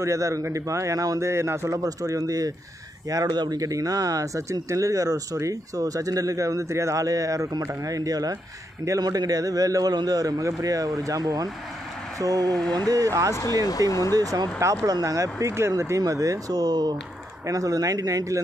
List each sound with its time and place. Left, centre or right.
0.0 s a man's voice: right
1.8 s speech: right
13.3 s speech: left
14.1 s speech: right
16.0 s speech: right
17.5 s speech: right